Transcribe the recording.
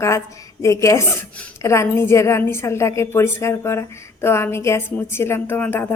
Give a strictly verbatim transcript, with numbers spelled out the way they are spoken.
কাজ যে gas run নিজের রান্নিশালটাকে পরিষ্কার করা। তো আমি গ্যাস মুছছিলাম, তোমার দাদা।